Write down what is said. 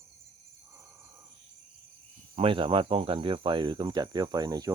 ไม่สามารถป้องกันเพลี้ยไฟหรือกำจัดเพลี้ยไฟในช่วง